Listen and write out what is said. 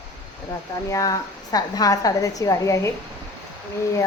तर आता आम्ही 10, 10:30ची गाडी आहे. मी.